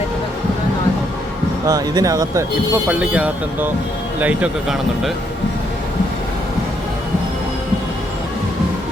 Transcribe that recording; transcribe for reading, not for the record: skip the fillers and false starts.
ഇതിനകത്ത് ഇപ്പോൾ പള്ളിക്കകത്ത് എന്തോ ലൈറ്റൊക്കെ കാണുന്നുണ്ട്.